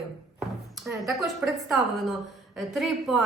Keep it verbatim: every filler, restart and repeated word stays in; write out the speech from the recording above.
Е, Також представлено е, три пари.